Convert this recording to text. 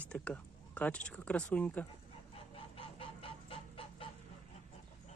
Ось така качечка красунька.